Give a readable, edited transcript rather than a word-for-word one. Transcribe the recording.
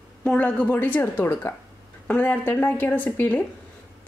മുളക് പൊടി ചേർത്ത് കൊടുക്കാം. നമ്മൾ നേരത്തെ ഉണ്ടാക്കിയ റെസിപ്പിയിൽ